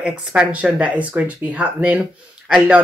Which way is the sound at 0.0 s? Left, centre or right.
Centre.